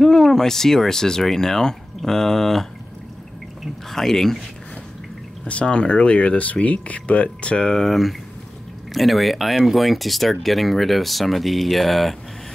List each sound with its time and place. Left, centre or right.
0.0 s speech: centre
3.9 s speech: centre
5.5 s speech: left
7.6 s speech: centre